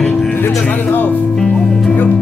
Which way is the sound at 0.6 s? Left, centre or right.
Left.